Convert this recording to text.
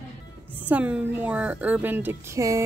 Some more Urban Decay.